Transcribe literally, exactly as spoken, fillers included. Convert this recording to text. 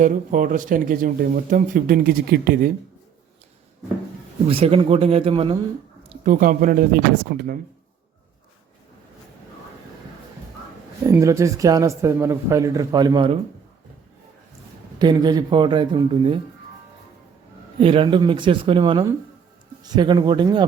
Powders ten KG ఉంటుంది. మొత్తం fifteen KG kit ఇది. ఇప్పుడు సెకండ్ కోటింగ్ అయితే మనం టూ కాంపోనెంట్ అయితే చేసుకుంటున్నాం. ఇందులో వచ్చేసి క్యాన్ వస్తుంది మనకు five litre polymer, ten K G powder అయితే ఉంటుంది. ఈ రెండు మిక్స్ చేసుకొని మనం సెకండ్ కోటింగ్.